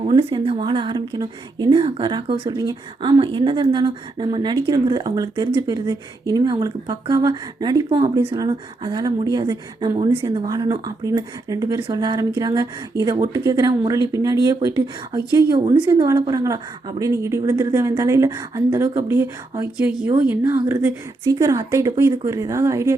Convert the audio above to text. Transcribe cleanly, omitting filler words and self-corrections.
ஒன்று சேர்ந்து வாழ ஆரம்பிக்கணும். என்ன அக்கா ராகவ் சொல்கிறீங்க? ஆமாம், என்னதான் இருந்தாலும் நம்ம நடிக்கிறோங்கிறது அவங்களுக்கு தெரிஞ்சு போயிடுது. இனிமேல் அவங்களுக்கு பக்காவாக நடிப்போம் அப்படின்னு சொன்னாலும் அதால் முடியாது, நம்ம ஒன்று சேர்ந்து வாழணும் அப்படின்னு ரெண்டு பேரும் சொல்ல ஆரம்பிக்கிறாங்க. இதை ஒட்டு கேட்குறேன் முரளி பின்னாடியே போயிட்டு ஐயையோ ஒன்று சேர்ந்து வாழ போகிறாங்களா அப்படின்னு இடி விழுந்துருது அவன் தலையில். அந்தளவுக்கு அப்படியே ஐயையோ என்ன ஆகுறது, சீக்கிரம் அத்தைகிட்ட போய் இதுக்கு ஒரு ஏதாவது ஐடியா.